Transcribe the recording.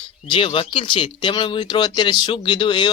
જે વકીલ છે તેમણે મિત્રો અત્યારે શું કીધું એ.